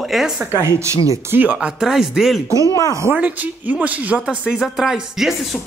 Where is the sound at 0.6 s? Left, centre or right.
Right.